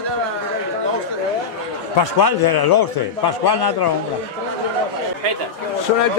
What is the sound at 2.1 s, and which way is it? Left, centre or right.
A man's voice, left.